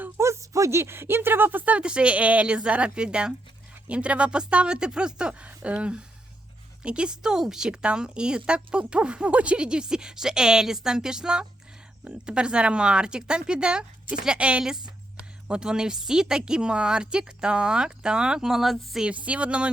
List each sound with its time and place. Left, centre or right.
0.0 s a woman's voice: centre